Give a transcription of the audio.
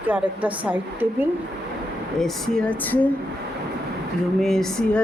আরেকটা side table, AC আছে রুমে, এসি।